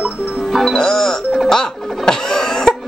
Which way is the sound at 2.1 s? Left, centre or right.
Centre.